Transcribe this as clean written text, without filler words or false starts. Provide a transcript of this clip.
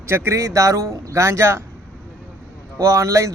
चक्री, दारू, गांजा व ऑनलाईन.